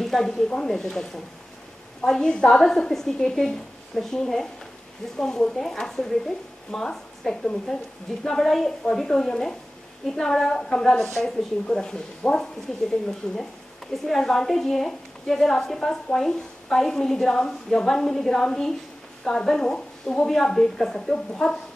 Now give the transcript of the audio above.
Beta decay को हम major करते हैं। और ये ज़्यादा सोफिस्टिकेटेड मशीन है जिसको हम बोलते हैं accelerated mass spectrometer. जितना बड़ा ये ऑडिटोरियम है इतना बड़ा कमरा लगता है इस मशीन को रखने को, बहुत सोफिस्टिकेटेड मशीन है। इसमें एडवांटेज ये है कि अगर आपके पास 0.5 मिलीग्राम या 1 मिलीग्राम भी कार्बन हो तो वो भी आप डेट कर सकते हो। बहुत।